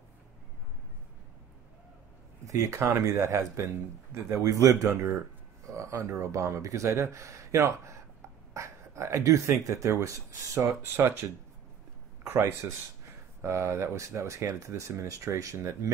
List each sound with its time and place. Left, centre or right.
2.4 s speech: right
10.8 s speech: right
12.3 s speech: right